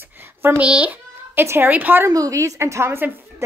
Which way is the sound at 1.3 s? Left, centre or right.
Right.